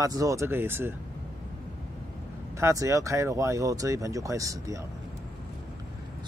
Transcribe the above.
之后，这个也是，它只要开了花以后，这一盆就快死掉了。